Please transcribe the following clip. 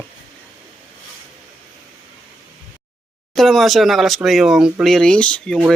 Ito na mga sir, nakalas ko na yung flarings, yung